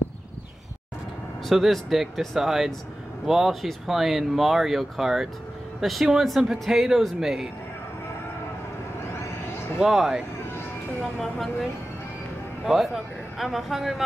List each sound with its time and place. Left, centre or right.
1.5 s speech: centre
9.1 s vehicle: left
9.8 s speech: centre
12.6 s speech: centre